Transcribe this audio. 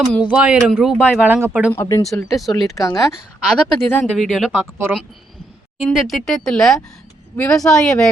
3000 ரூபாய் வழங்கப்படும் அப்படின்னு சொல்லிட்டு சொல்லியிருக்காங்க. அதை பற்றி தான் இந்த வீடியோவில் பார்க்க போகிறோம். இந்த திட்டத்தில் விவசாய